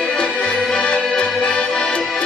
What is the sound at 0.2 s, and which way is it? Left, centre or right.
Accordion, left.